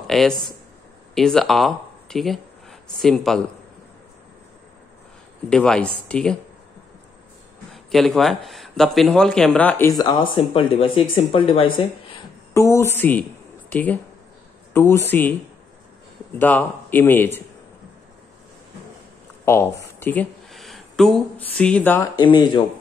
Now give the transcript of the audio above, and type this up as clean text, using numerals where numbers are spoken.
S is a, ठीक है, simple device, ठीक है। क्या लिखा है? The pinhole camera is a simple device, एक सिंपल डिवाइस है टू सी, ठीक है, to see the image of, ठीक है, to see the image of.